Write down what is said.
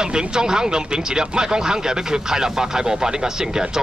两边总烘两边一粒，莫讲烘起来欲去开600、开500，恁共算起来。